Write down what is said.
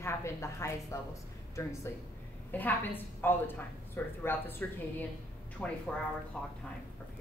Happen the highest levels during sleep. It happens all the time, sort of throughout the circadian 24-hour clock time or period.